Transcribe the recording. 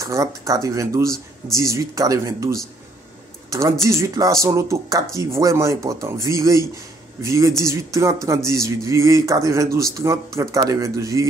30 92 18 92. 30 18 la, son loto 4 ki vrèman enpòtan. Vire, vire 18 30 30 18, vire 92 30 30 92, vire.